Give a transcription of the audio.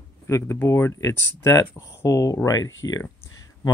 If you look at the board, it's that hole right here.